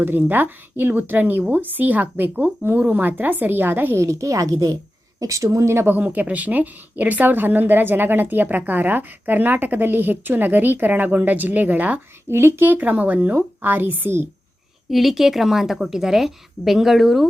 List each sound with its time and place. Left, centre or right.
0.3 s a woman's voice: right
3.9 s a woman's voice: right
5.9 s a woman's voice: right
12.3 s speech: right
12.8 s a woman's voice: right
13.3 s a woman's voice: right
14.8 s a woman's voice: centre